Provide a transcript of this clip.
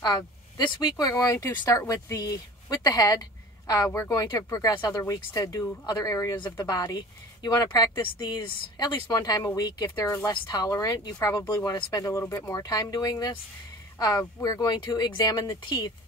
This week we're going to start with the head. We're going to progress other weeks to do other areas of the body. You want to practice these at least one time a week. If they're less tolerant, you probably want to spend a little bit more time doing this. We're going to examine the teeth.